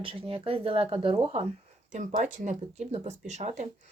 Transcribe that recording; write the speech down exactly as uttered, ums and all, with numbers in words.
Якась далека дорога, тим паче не потрібно поспішати.